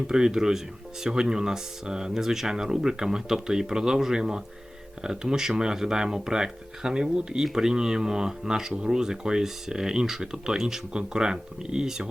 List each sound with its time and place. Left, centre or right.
0.1 s speech: centre